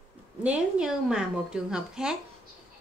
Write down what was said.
Nếu như mà một trường hợp khác.